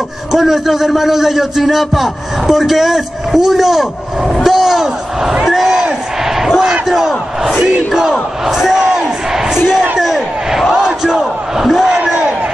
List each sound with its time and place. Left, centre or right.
0.3 s a man's voice: centre
4.4 s a sound: centre
5.4 s a man's voice: centre
6.4 s slam: centre
6.9 s battle cry: centre
9.7 s a sound: centre
10.0 s crowd: centre
11.1 s a sound: centre
12.0 s crowd: right